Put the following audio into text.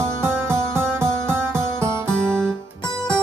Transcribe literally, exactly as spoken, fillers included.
(no speech)